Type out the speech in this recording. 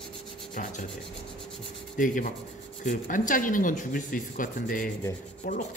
맞아, 네. 근데 이게 막 그 반짝이는 건 죽일 수 있을 것 같은데 네. 볼록.